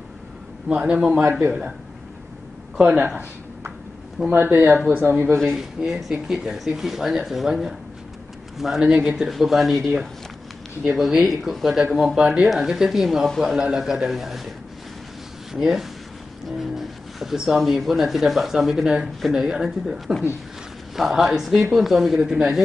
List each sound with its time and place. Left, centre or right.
0.7 s a man's voice: right
2.8 s speech: centre
4.3 s a man's voice: right
5.3 s speech: centre
5.6 s speech: centre
15.5 s speech: centre